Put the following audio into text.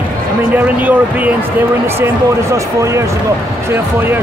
I mean, they're in the Europeans, they were in the same boat as us 4 years ago, 3 or 4 years.